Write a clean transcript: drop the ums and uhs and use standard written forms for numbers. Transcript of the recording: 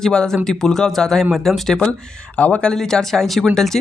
बाजार समिती पुलगाव, जात आहे मध्यम स्टेपल, आवक आलेली 480 क्विंटलची.